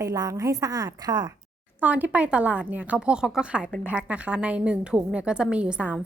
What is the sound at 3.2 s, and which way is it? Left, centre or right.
A woman's voice, centre.